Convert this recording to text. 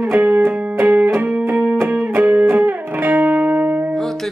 Va taip.